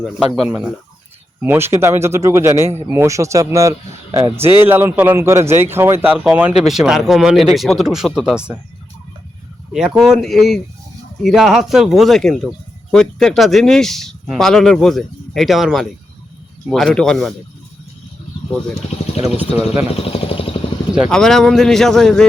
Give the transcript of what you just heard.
না। বাঘ বানবে না। মোষ কিন্তু আমি যতটুকু জানি, মোষ হচ্ছে আপনার যেই লালন পালন করে, যেই খাওয়ায়, তার কমান্ডে বেশি মানে। তার command বেশি। এটা কতটুকু সত্যতা আছে? এখন এই ইরা হচ্ছে বোঝে, কিন্তু প্রত্যেকটা জিনিস পালনের বোঝে। এইটা আমার মালিক আর বোঝে। ওইটা আমার মালিক বোঝে না। এটা বুঝতে পারে, তাই না? যাক। আবার এমন জিনিস আছে যে।